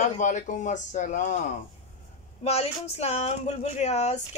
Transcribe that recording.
वालेकुम अस्सलाम। वालेकुम सलाम बुलबुल रियाज।